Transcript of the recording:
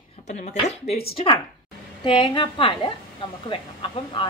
അപ്പം നമുക്കിത് വേവിച്ചിട്ട് കാണാം. തേങ്ങാപ്പാൽ നമുക്ക് വേണം. അപ്പം